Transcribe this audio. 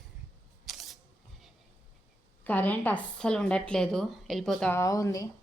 Current అస్సలు ఉండట్లేదు, వెళ్ళిపోతూ ఉంది.